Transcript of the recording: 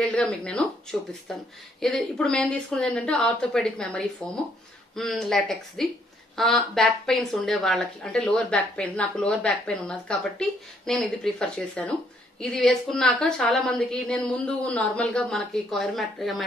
గా మీకు నేను చూపిస్తాను. ఇది ఇప్పుడు మేము తీసుకున్నది ఏంటంటే orthopaedic memory foam లాటెక్స్ది. Back pains ఉండే వాళ్ళకి, అంటే lower back pain, నాకు lower back pain ఉన్నది కాబట్టి నేను ఇది ప్రిఫర్ చేశాను. ఇది వేసుకున్నాక చాలా మందికి, నేను ముందు నార్మల్ గా మనకి కాయర్.